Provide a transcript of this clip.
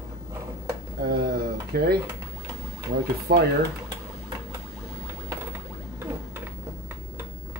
Okay. Well, I could fire.